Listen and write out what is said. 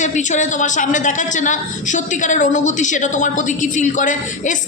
পিছনে, তোমার সামনে দেখাচ্ছে না, সত্যিকারের অনুভূতি সেটা তোমার প্রতি কী ফিল করে।